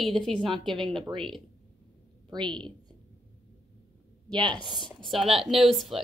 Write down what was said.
If he's not giving the breathe. Breathe. Yes, I saw that nose flick.